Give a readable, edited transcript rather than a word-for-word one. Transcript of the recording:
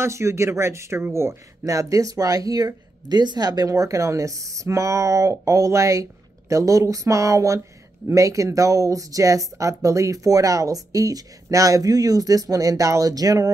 Plus, you'll get a register reward. Now, this right here, this have been working on this small Olay, the little small one, making those just, I believe, $4 each. Now, if you use this one in Dollar General,